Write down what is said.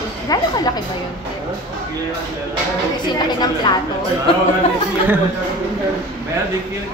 Gano'ng kalaki ba yun? Kasi laki ng plato.